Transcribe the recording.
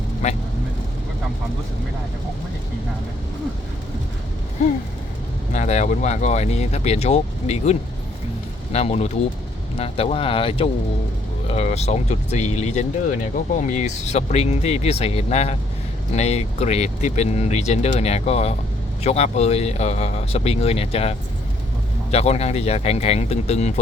ไหม ไม่รู้ผมก็จำความรู้สึกไม่ได้แต่ผมไม่ได้ขี่นานเลย นะแต่เอาเป็นว่าก็ไอ้นี้ถ้าเปลี่ยนโช้คดีขึ้น นะ monotube นะแต่ว่าไอ้เจ้า2.4 Legender เนี่ยก็มีสปริงที่พิเศษนะ ในเกรดที่เป็น Legender เนี่ยก็โช้คอัพเอยสปริงเอยเนี่ยจะค่อนข้างที่จะแข็งแข็งๆตึงๆ